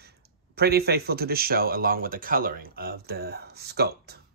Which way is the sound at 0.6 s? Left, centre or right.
Right.